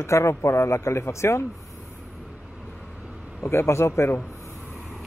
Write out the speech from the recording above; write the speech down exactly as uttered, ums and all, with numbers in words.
El carro para la calefacción. O qué pasó, pero.